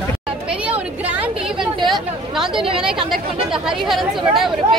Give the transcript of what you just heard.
பெரிய ஒரு grand event northern you and I conduct பண்ண இந்த ஹரிஹரன் சரோட ஒரு.